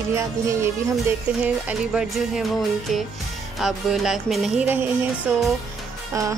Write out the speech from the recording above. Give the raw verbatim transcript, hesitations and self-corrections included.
आती हैं, ये भी हम देखते हैं। अली भट्ट जो है वो उनके अब लाइफ में नहीं रहे हैं। सो।